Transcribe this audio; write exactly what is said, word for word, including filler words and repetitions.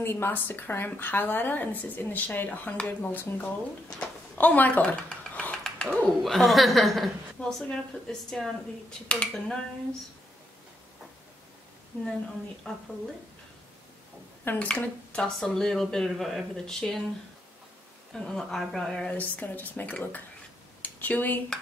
The Master Chrome highlighter, and this is in the shade one hundred Molten Gold. Oh my god. Oh. Oh. I'm also going to put this down the tip of the nose and then on the upper lip. I'm just going to dust a little bit of it over the chin and on the eyebrow area. This is going to just make it look dewy.